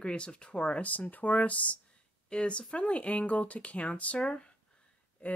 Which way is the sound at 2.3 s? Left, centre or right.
Left.